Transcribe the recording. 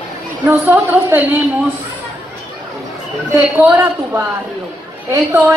Nosotros tenemos Decora tu Barrio. Esto